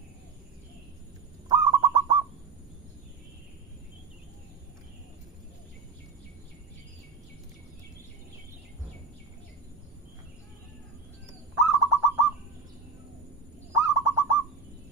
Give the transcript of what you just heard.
(no speech)